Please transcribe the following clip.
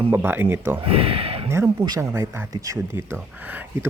Ang babaeng ito, meron po siyang right attitude dito. Ito.